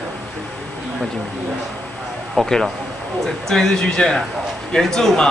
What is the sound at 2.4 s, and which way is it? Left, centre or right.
A man's voice, centre.